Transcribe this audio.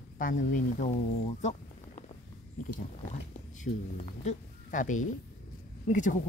っぱの上にどうぞ。みけちゃん、ここ、はい。シュール。食べり。みけちゃん、ここ。